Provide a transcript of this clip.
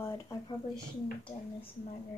I probably shouldn't have done this in my room.